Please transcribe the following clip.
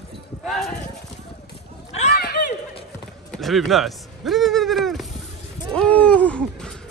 الحبيب ناعس.